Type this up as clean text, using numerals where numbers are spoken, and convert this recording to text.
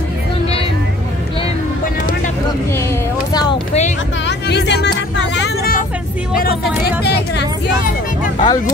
Son bien, bien buena onda porque, o sea, dice malas palabras, pero se siente gracioso.